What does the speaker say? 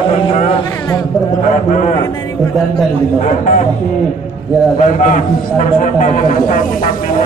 Monster beneran belum berdandan di monster, tapi ya dalam kondisi standar-standar saja.